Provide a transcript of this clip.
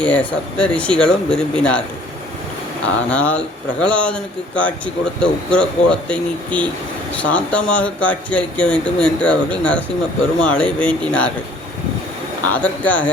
சப்த ரிஷிகளும் விரும்பினார்கள். ஆனால் பிரகலாதனுக்கு காட்சி கொடுத்த உக்கிர கோலத்தை நீக்கி சாந்தமாக காட்சி அளிக்க வேண்டும் என்று அவர்கள் நரசிம்ம பெருமாளை வேண்டினார்கள். அதற்காக